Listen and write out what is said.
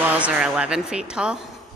Walls are 11 feet tall.